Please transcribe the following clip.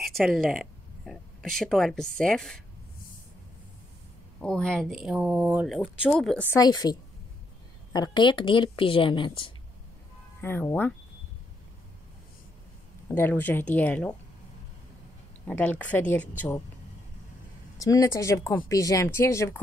حتى ماشي طوال بزاف. وهذه والثوب صيفي رقيق ديال البيجامات. ها هو هذا الوجه ديالو، هذا الكفة ديال الثوب. نتمنى تعجبكم بيجامتي، عجبكم.